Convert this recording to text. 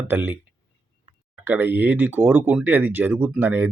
తల్లి. అక్కడ ఏది కోరుకుంటే అది జరుగుతుందనేది.